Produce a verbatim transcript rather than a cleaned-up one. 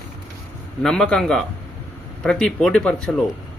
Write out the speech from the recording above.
నమ్మకంగా ప్రతి పోటీ పరీక్షలో.